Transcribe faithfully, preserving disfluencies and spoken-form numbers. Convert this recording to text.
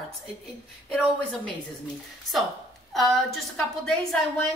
It, it, it always amazes me. So, uh, just a couple days I went.